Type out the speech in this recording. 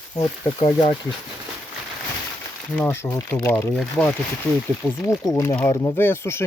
От така якість нашого товару. Як бачите, чуєте по звуку, вони гарно висушені.